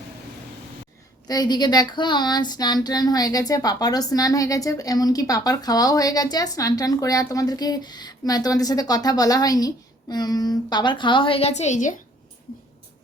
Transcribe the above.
তো এইদিকে দেখো আমার স্নান টান হয়ে গেছে, পাপারও স্নান হয়ে গেছে, এমনকি পাপার খাওয়াও হয়ে গেছে। আর স্নান টান করে আর তোমাদের সাথে কথা বলা হয়নি। পাপার খাওয়া হয়ে গেছে এই যে।